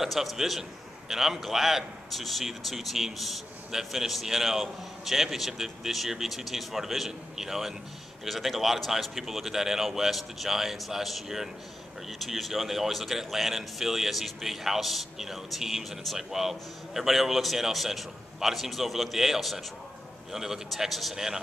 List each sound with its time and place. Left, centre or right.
0.0 s a man's voice: centre